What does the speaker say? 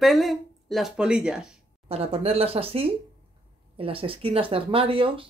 Pele las polillas, para ponerlas así en las esquinas de armarios.